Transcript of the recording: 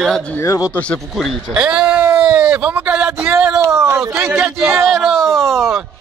Ganhar dinheiro, vou torcer pro Corinthians. Ei, vamos ganhar dinheiro! Quem quer dinheiro?